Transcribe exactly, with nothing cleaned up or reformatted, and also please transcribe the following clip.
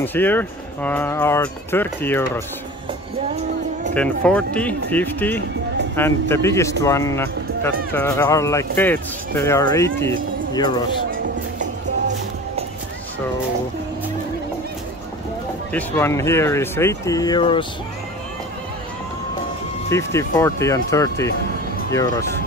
Here uh, are thirty euros, then forty, fifty, and the biggest one that uh, are like beds, they are eighty euros. So this one here is eighty euros, fifty, forty and thirty euros.